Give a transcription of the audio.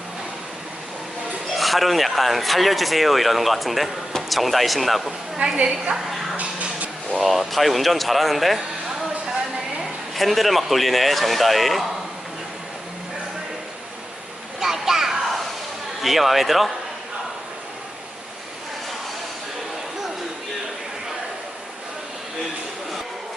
하루는 약간 살려주세요 이러는 것 같은데 정다희 신나고. 다이 내릴까? 와, 다희 운전 잘하는데? 잘하네. 핸들을 막 돌리네 정다희. 이게 마음에 들어?